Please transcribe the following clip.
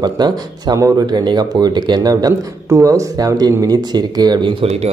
பார்த்தா செம ஒரு ட்ரெண்டிங்காக போயிட்டு இருக்கு. என்ன அப்படின்னா 2 hours 17 minutes இருக்குது அப்படின்னு சொல்லிட்டு.